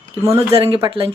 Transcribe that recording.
की मनोज जरांगे पाटलांची.